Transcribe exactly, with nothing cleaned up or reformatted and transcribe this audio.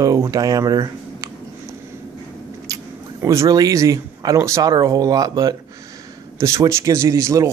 Diameter. It was really easy. I don't solder a whole lot, but the switch gives you these little